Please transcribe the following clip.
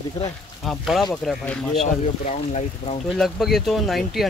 दिख रहा है? हाँ, बड़ा बकरा है भाई माशाअल्लाह। ये brown, light brown. तो लगभग ये तो 90।